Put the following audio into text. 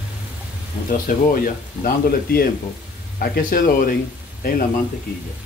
Nuestra cebolla, dándole tiempo a que se doren en la mantequilla.